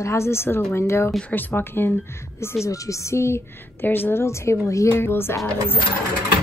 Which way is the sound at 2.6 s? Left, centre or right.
Left.